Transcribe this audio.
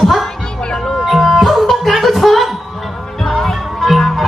พัก ถ้ามึงต้องการก็เชิญ